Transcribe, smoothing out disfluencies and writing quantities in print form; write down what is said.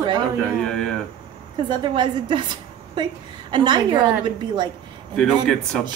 Right? Okay, yeah. Because otherwise it doesn't, like, a 9-year-old would be like, they don't get subtitles.